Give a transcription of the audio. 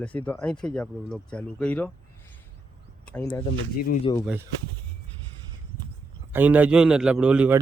એટલે સીધો અહીંથી જ આપણો બ્લોગ ચાલુ કર્યો. અહીંના તમે જીરું જોવું ભાઈ, અહીંના જોઈને એટલે આપણે ઓલી વાડી.